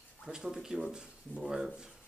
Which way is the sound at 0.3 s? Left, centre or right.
Centre.